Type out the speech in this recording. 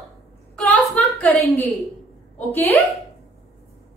Cross mark करेंगे। Okay.